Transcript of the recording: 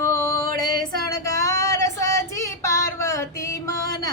સોળે શણગાર સજી પાર્વતી મન.